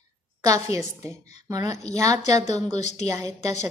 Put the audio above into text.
काफी असते. म्हणून ह्या ज्या दोन गोष्टी आहेत त्या.